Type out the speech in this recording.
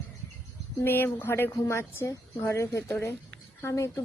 মেয়ে ঘরে ঘুমাচ্ছে, ঘরের ভেতরে। আমি একটু।